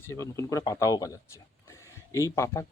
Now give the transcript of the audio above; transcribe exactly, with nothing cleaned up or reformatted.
এবং নতুন করে পাতাও গজাচ্ছে। এই পাতা।